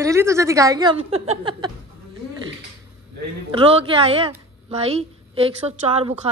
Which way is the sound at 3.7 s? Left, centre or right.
Centre.